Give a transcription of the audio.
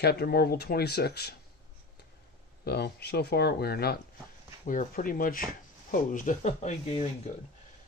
Captain Marvel 26. So far we are pretty much posed. I ain't getting good.